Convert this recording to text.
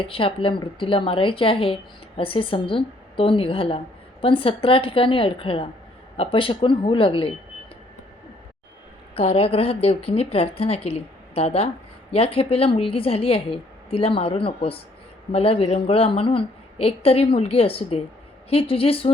आपल्या मृत्यूला मारायचे आहे असे समजून तो निघाला. पण 17 ठिकाणी अडखळला. अपशकुन होऊ लागले. कारागृहात देवकीने प्रार्थना केली, दादा, या खेपेला मुलगी झाली आहे. तिला मारू नकोस. मला विरंगुळा म्हणून एकतरी मुलगी असू दे. ही तुझी सून.